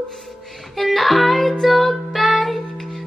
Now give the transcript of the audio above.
And I talk back.